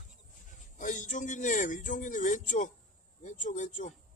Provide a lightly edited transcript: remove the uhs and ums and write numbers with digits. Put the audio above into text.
아, 이종규님, 왼쪽, 왼쪽, 왼쪽.